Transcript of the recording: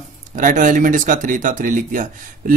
Right वाला element इसका 3 था, 3 लिख दिया।